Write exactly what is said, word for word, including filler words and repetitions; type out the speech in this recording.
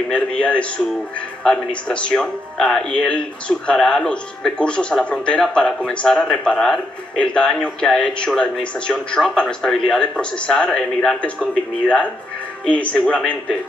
Primer día de su administración uh, y él surjará los recursos a la frontera para comenzar a reparar el daño que ha hecho la administración Trump a nuestra habilidad de procesar a migrantes con dignidad y seguramente.